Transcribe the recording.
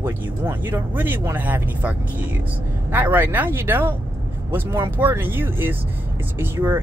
What you want. You don't really want to have any fucking kids. Not right now, you don't. What's more important to you is your